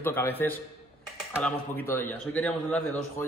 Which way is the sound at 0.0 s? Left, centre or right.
Centre.